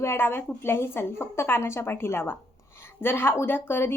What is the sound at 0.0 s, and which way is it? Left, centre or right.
A woman's voice, left.